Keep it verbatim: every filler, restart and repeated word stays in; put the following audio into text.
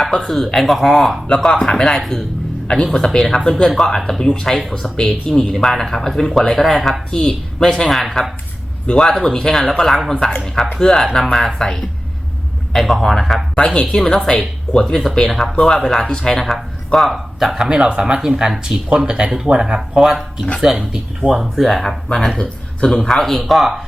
ก็คือแอลกอฮอล์แล้วก็ขาดไม่ได้คือ อันนี้ขวดสเปรย์นะครับ เพื่อนๆก็อาจจะประยุกต์ใช้ขวดสเปรย์ที่มีอยู่ในบ้านนะครับอาจจะเป็นขวดอะไรก็ได้ครับที่ไม่ใช้งานครับ หรือว่าถ้าเกิดมีใช้งานแล้วก็ล้างทำความสะอาดหน่อยครับเพื่อนำมาใส่ แอลกอฮอล์นะครับสาเหตุที่มันต้องใส่ขวดที่เป็นสเปรย์นะครับ เพื่อว่าเวลาที่ใช้นะครับ ก็จะทำให้เราสามารถที่ทำการฉีดพ่นกระจายทั่วๆนะครับ เพราะว่ากลิ่นเสื้อมันติดอยู่ทั่วทั้งเสื้อครับว่างั้นเถอะส่วนถุงเท้าเองก็